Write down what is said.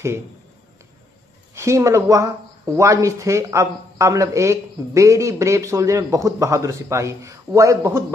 थे। ही मतलब वह, वाज मीन्स थे, अब मतलब एक, very brave soldier बहुत बहादुर सिपाही, वह एक बहुत।